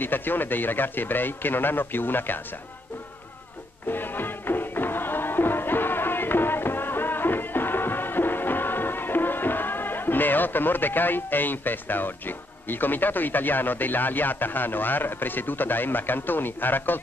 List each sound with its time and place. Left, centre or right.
0.0 s speech: left
3.9 s music: left